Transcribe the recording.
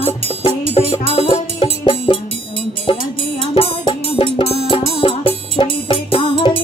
Jai Jai Kali Maiya, Jaya Jaya Mariamma, Jai Jai Kali.